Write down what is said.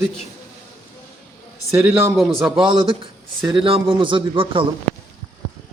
Seri lambamıza bağladık. Seri lambamıza bir bakalım.